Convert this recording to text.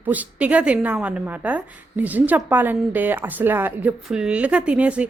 పుష్టిగా తిన్నామన్నమాట. నిజం చెప్పాలంటే అసలు ఇక ఫుల్గా తినేసి.